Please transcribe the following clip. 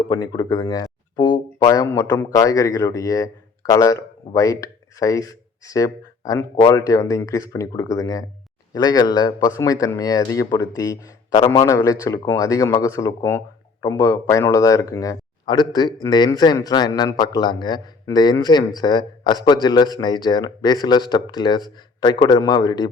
பண்ணி கொடுக்குதுங்க. பூ, பழம் மற்றும் காய்கறிகளுடைய colour, weight, size, shape and குவாலிட்டியை வந்து இன்க்ரீஸ் பண்ணி கொடுக்குதுங்க. இலைகளில் பசுமைத்தன்மையை அதிகப்படுத்தி தரமான விளைச்சலுக்கும் அதிக மகசூலுக்கும் ரொம்ப பயனுள்ளதாக இருக்குங்க. அடுத்து இந்த என்சைம்ஸ்னால் என்னன்னு பார்க்கலாங்க. இந்த என்சைம்ஸை Aspergillus niger, Bacillus subtilis, Trichoderma viride.